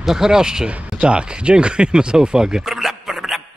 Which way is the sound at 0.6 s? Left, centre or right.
Right.